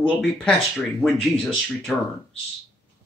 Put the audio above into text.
Will be pastoring when Jesus returns.